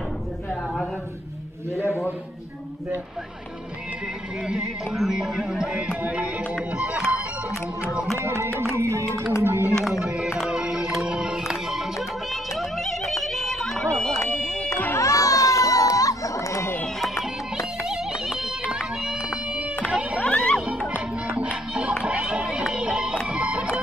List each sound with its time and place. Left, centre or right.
4.5 s music: centre
8.3 s music: right
9.4 s a sound: right
10.0 s music: centre
12.3 s a sound: centre
14.3 s music: centre
15.0 s crowd: left
17.8 s music: centre
20.2 s music: left
20.9 s music: right
22.0 s a sound: centre
23.2 s music: right